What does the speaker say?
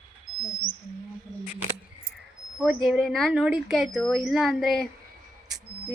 ಓ ದೇವ್ರೆ, ನಾನು ನೋಡಿದ್ಕೆ ಆಯಿತು, ಇಲ್ಲ ಅಂದರೆ.